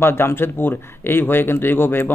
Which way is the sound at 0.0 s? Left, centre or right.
Left.